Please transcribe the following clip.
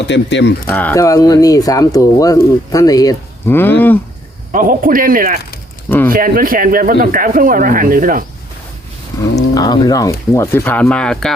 เต็มเต็ม แต่ว่างวดนี้สามตัวว่าท่านได้เฮ็ด เอาหกคู่เด่นนี่แหละ แขนเป็นแขนแบบบ่ต้องกราบเครื่องว่าหันนี่พี่น้อง เอาพี่น้อง งวดที่ผ่านมา